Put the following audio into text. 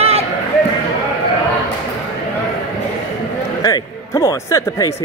Hey, come on, set the pace here.